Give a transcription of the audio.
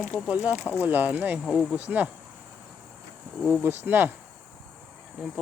Pa pala. Ah, wala na eh. Ubos na. Ubos na. Yung pa.